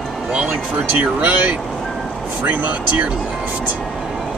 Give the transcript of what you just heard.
Wallingford to your right, Fremont to your left.